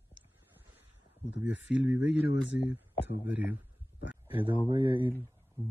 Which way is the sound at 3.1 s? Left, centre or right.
Centre.